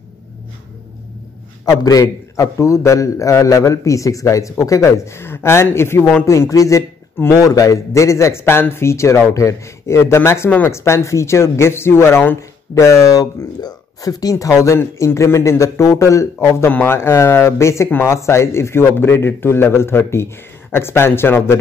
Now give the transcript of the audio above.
upgrade up to the level P6, guys. Okay guys, and if you want to increase it more, guys, there is an expand feature out here. The maximum expand feature gives you around the 15,000 increment in the total of the basic mass size if you upgrade it to level 30 expansion of the.